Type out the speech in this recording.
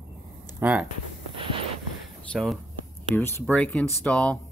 All right, so here's the brake install.